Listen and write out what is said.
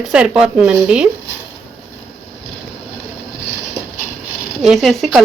సరిపోతుందండి. వేసేసి.